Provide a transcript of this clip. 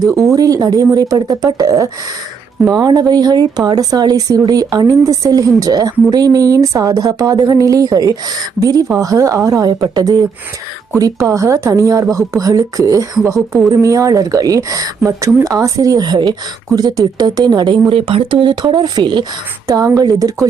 ஊரில் நடைமுறைப்படுத்தப்பட்ட மாணவிகள் பாடசாலை சீருடை அணிந்து செல்கின்ற முறைமையின் சாதக பாதக நிலைகள் விரிவாக ஆராயப்பட்டது. குறிப்பாக தனியார் வகுப்புகளுக்கு வகுப்பு உரிமையாளர்கள் மற்றும் ஆசிரியர்கள் குறித்த திட்டத்தை நடைமுறைப்படுத்துவது தொடர்பில் தாங்கள் எதிர்கொள்.